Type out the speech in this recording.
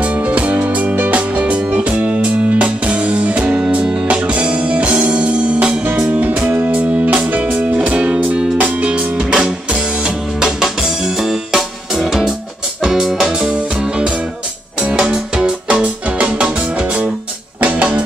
(no speech)